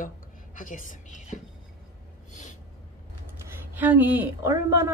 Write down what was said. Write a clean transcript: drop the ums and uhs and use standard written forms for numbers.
하겠습니다. 향이 얼마나